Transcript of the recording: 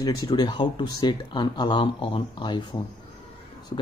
Let's see today how to set an alarm on iPhone. So